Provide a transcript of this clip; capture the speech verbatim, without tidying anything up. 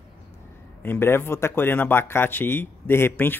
Em breve vou estar colhendo abacate aí, de repente.